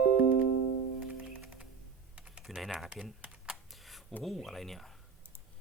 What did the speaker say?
อยู่ไหนหนาเพ้น โอ้โหอะไรเนี่ย